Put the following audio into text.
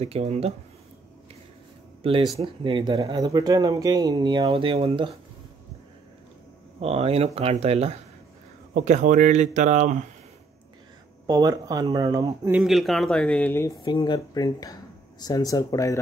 ಅದಕ್ಕೆ ಒಂದು ಪ್ಲೇಸ್ನ ನೀಡಿದ್ದಾರೆ. ಅದು ಬಿಟ್ಟರೆ ನಮಗೆ ಇನ್ಯಾವುದೇ ಒಂದು ಏನೂ ಕಾಣ್ತಾ ಇಲ್ಲ. ಓಕೆ, ಅವ್ರು ಹೇಳಿದ ಥರ ಪವರ್ ಆನ್ ಮಾಡೋಣ. ನಿಮ್ಗೆ ಇಲ್ಲಿ ಕಾಣ್ತಾ ಇದೆ, ಇಲ್ಲಿ ಫಿಂಗರ್ ಪ್ರಿಂಟ್ ಸೆನ್ಸರ್ ಕೂಡ.